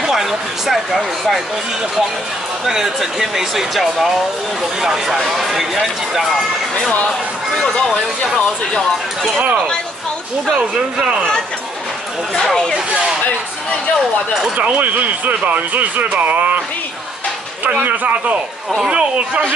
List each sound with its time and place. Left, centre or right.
0.0 s speech: centre
2.6 s speech: centre
6.7 s speech: left
14.6 s speech: right
17.7 s speech: right
18.9 s speech: right